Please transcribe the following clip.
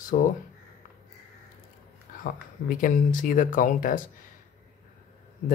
So we can see the count as the